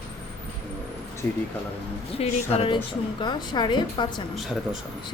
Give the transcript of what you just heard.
3D কালারের মধ্যে। 3D কালারের ঝুমকা, 5.5 আনা। 10.5 আনা।